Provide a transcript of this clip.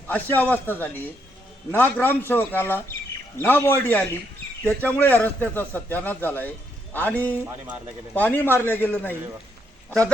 अशी अवस्था झाली. ना ग्रामसेवक आला ना बॉडी आली, त्याच्यामुळे या रस्त्याचा सत्यानाश झाला आहे आणि पाणी मारलं गेलं नाही.